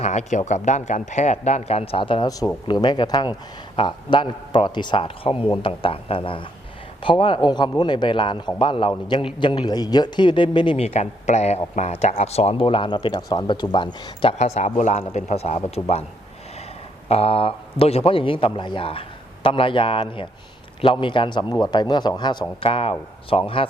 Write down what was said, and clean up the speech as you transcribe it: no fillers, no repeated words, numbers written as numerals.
หาเกี่ยวกับด้านการแพทย์ ด้านการสาธารณสุข หรือแม้กระทั่ง ด้านประวัติศาสตร์ข้อมูลต่างๆ นานา เพราะว่าองค์ความรู้ในใบลานของบ้านเราเนี่ยยังเหลืออีกเยอะที่ได้ไม่ได้มีการแปลออกมาจากอักษรโบราณมาเป็นอักษรปัจจุบัน จากภาษาโบราณมาเป็นภาษาปัจจุบัน โดยเฉพาะอย่างยิ่งตำรายา ตำรายาเนี่ย เรามีการสำรวจไปเมื่อ 2529